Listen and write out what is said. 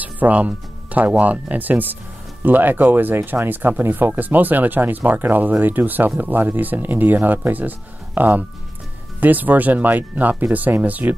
From Taiwan. And since LeEco is a Chinese company focused mostly on the Chinese market, although they do sell a lot of these in India and other places, this version might not be the same as